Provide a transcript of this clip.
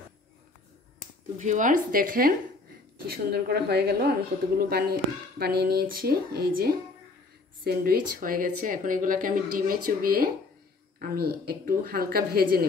তো ভিউয়ার্স দেখেন কি সুন্দর করে হয়ে গেল। আমি কতগুলো বানিয়ে নিয়েছি। এই যে স্যান্ডউইচ হয়ে গেছে। এখন এগুলোকে আমি ডিমে চুবিয়ে আমি একটু হালকা ভেজে নেব।